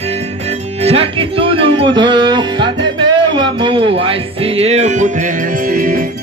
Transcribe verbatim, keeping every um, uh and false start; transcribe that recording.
Já que tudo mudou, cadê meu amor? Ai, se eu pudesse.